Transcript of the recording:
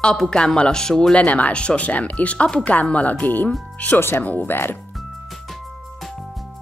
Apukámmal a show le nem áll sosem, és apukámmal a game sosem over.